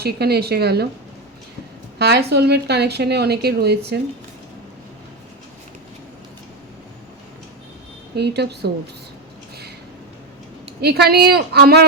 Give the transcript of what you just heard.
এখানে এসে গেল। হায়ার সোলমেট কানেকশনে অনেকে রয়েছেন। Eight of swords. এখানে আমার